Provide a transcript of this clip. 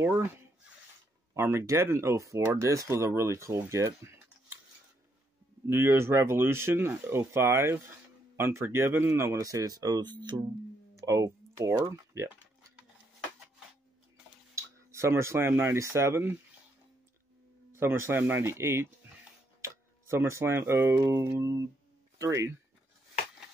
Armageddon 04. This was a really cool get. New Year's Revolution 05. Unforgiven, I want to say it's 03, 04. Yep. SummerSlam 97. SummerSlam 98. SummerSlam 03.